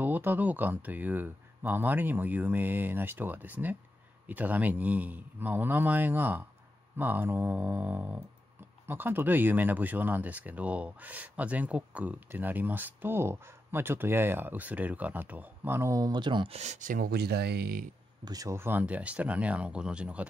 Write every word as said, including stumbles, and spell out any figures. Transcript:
太田道灌という、まあ、あまりにも有名な人がですね、いたために、まあ、お名前が、まああのまあ、関東では有名な武将なんですけど、まあ、全国区ってなりますと、まあ、ちょっとやや薄れるかなと。まあ、あのもちろん戦国時代武将ファンでしたらね、あのご存知の方。